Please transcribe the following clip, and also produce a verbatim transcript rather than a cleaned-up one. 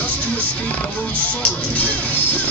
Just to escape the moon's sorrow.